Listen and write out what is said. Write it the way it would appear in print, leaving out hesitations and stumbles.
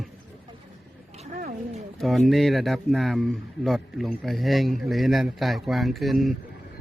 ตอนนี้ระดับน้ำลดลงไปแห้งเลยนั่นสายกว้างขึ้น